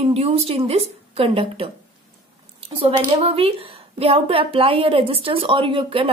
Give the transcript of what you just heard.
Induced in this conductor. So whenever we have to apply a resistance, or you can